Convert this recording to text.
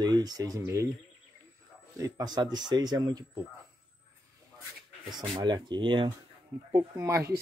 6, 6,5. E passar de 6 é muito pouco. Essa malha aqui é um pouco mais de